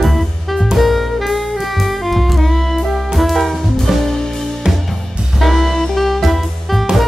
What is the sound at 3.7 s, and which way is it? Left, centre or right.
Music, centre.